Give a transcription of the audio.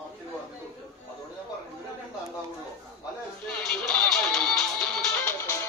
അതുകൊണ്ട് ഞാൻ പറഞ്ഞു, ഇവരൊക്കെ ഉണ്ടാവുള്ളൂ. പല എസ്റ്റേറ്റ്.